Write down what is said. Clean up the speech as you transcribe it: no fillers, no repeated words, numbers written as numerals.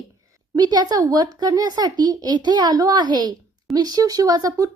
मी त्याचा वध करण्यासाठी येथे आलो आहे. मी शिवशिवाचा पुत्र.